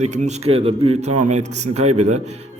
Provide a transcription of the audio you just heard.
Muska ya da büyü tamamen etkisini kaybeder.